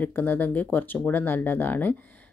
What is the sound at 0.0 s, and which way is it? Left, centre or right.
Speech, left.